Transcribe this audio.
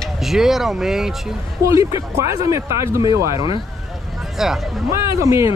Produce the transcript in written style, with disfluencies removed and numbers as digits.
Geralmente. O Olímpico é quase a metade do meio iron, né? É. Mais ou menos.